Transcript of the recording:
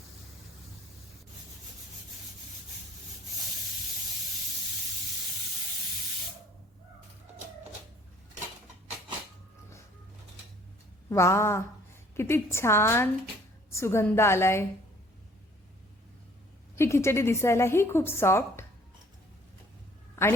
वा, किती छान सुगंध आलाय. ही खिचडी दिसायलाही खूप सॉफ्ट. आणि